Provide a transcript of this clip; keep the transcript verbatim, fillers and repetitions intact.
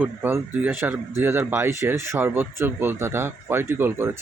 Football দুই হাজার দুই হাজার বাইশের সর্বোচ্চ গোলদাতা কয়টি গোল করেছে?